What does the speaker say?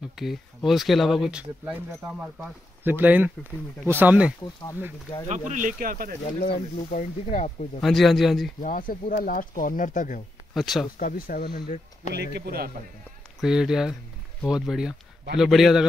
Okay, और उसके अलावा कुछ? जिपलाइन रहता है हमारे पास। जिपलाइन वो सामने? आपको सामने दिख जाएगा। हाँ, पूरे लेक के are par. Yellow and blue point दिख रहा है आपको इधर? हाँ जी हाँ जी हाँ जी। यहाँ से पूरा लास्ट कॉर्नर तक है वो। अच्छा। उसका भी 700 वो लेक के पूरे आर पार। ग्रेट यार, बहुत बढ़िया। चलो बढ़िया लगा।